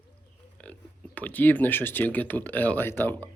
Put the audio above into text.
Подібне, щось тільки тут L, а й там.